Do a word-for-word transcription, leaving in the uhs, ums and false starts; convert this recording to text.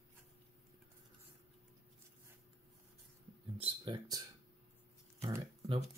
Inspect. All right, nope.